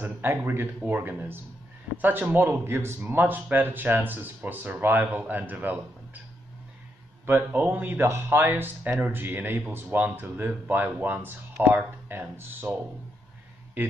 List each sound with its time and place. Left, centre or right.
0.0 s speech: right
7.2 s speech: right